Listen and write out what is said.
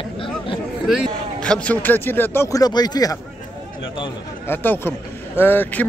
35 اللي عطاوك ولا بغيتيها؟ اللي عطاونا. عطاوكم. كيما.